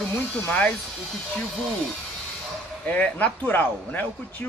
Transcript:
Muito mais o cultivo natural, né? O cultivo.